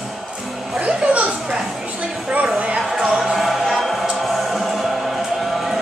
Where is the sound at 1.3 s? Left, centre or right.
Centre.